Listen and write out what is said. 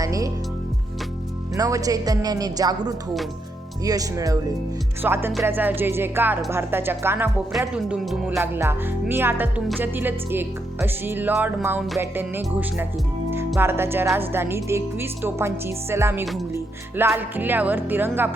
नवचैतन्याने जागृत होऊन यश मिळवले. स्वातंत्र्याचा जय जयकार भारताच्या कानाकोपऱ्यातून दुमदुमू लागला. मी आता तुमच्यातीलच एक, अशी लॉर्ड माउंटबॅटनने घोषणा केली. भारताच्या राजधानीत 21 तोफांची सलामी घुमली. लाल किल्ल्यावर तिरंगा.